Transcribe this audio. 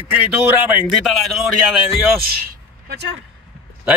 Escritura, bendita la gloria de Dios.